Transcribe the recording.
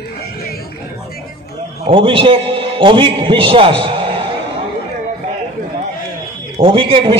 Abhishek Abhik Biswas, অভিকেট।